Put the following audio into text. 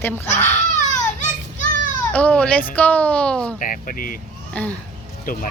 เต็มขา โอ้ let's go. แตกพอดี อ่า ตุ่ม.